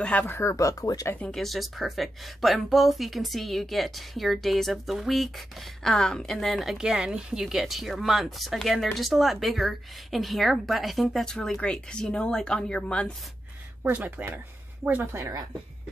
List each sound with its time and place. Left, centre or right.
0.3 s speech: left
1.3 s speech: centre
5.9 s speech: centre
6.7 s speech: centre
11.2 s speech: centre
13.9 s speech: right